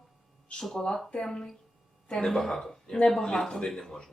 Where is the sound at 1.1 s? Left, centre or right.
Centre.